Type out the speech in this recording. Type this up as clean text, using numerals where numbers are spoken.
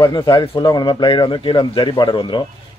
பார்த்தீங்கன்னா சாரீஸ் ஃபுல்லாக உங்களுக்கு பிளைன் வந்து கீழே அந்த ஜரி பார்டர் வந்துடும்.